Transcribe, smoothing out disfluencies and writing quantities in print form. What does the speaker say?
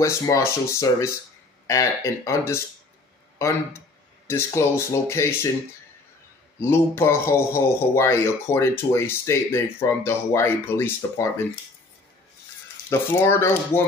U.S. Marshal Service at an undisclosed location, Laupahoehoe, Hawaii, according to a statement from the Hawaii Police Department. The Florida